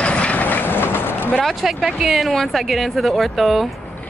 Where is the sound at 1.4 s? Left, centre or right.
Centre.